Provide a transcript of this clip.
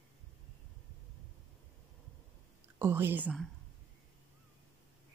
Au raisin.